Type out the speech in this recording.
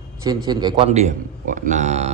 Trên cái quan điểm gọi là.